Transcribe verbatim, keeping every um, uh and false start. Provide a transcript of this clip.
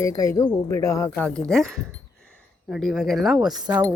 ಬೇಗ ಇದು ಹೂ ಬಿಡೋ ಹಾಗಾಗಿದೆ ನೋಡಿ. ಇವಾಗೆಲ್ಲ ಹೊಸ.